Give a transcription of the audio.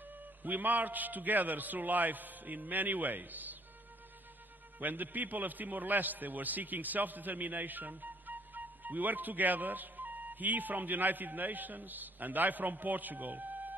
We marched together through life in many ways. When the people of Timor-Leste were seeking self-determination, we worked together, he from the United Nations and I from Portugal,